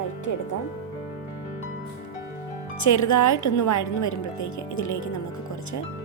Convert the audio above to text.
വഴറ്റിയെടുക്കാം. ചെറുതായിട്ടൊന്ന് വഴന്നു വരുമ്പോഴത്തേക്ക് ഇതിലേക്ക് നമുക്ക് കുറച്ച്